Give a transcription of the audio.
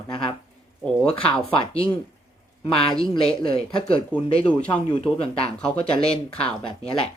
นะครับ โอ้ข่าว FUD ยิ่ง มายิ่งเละเลย ถ้าเกิดคุณได้ดูช่อง YouTube ต่างๆ เขาก็จะเล่นข่าวแบบนี้แหละ